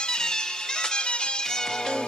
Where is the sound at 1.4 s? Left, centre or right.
Left.